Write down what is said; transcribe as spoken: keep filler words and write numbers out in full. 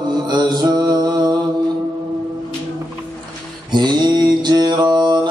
Özüm. Hicran.